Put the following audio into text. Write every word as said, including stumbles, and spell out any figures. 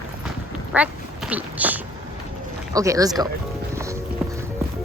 Wreck Beach. Okay, let's go.